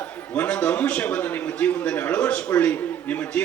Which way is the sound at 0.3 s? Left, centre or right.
Centre.